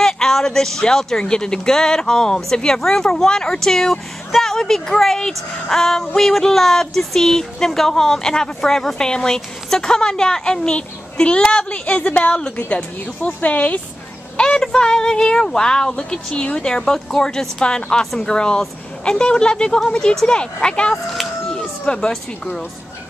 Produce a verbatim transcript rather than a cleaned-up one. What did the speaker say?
Out of the shelter and get into good home. So if you have room for one or two, that would be great. Um, we would love to see them go home and have a forever family. So come on down and meet the lovely Isabel. Look at that beautiful face. And Violet here. Wow, look at you. They're both gorgeous, fun, awesome girls. And they would love to go home with you today. Right, gals? Yes, bye-bye, sweet girls.